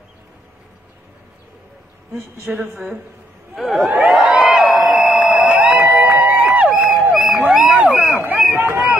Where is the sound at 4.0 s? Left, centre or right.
Centre.